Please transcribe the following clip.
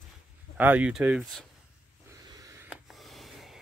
Hi, YouTubes.